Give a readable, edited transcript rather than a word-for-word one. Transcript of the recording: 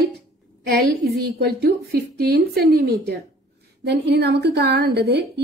L is equal to 15 centimetre. Then ഇനി നമുക്ക് കാണേണ്ടത്.